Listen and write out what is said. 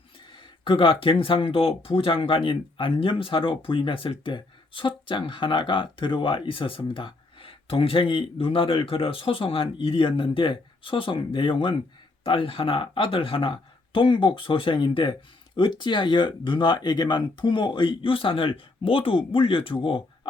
그가 경상도 부장관인 안염사로 부임했을 때 소장 하나가 들어와 있었습니다. 동생이 누나를 걸어 소송한 일이었는데 소송 내용은 딸 하나 아들 하나 동복소생인데 어찌하여 누나에게만 부모의 유산을 모두 물려주고